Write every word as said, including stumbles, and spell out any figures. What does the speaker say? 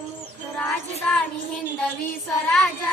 Rajdhani Hindavi Swarajya.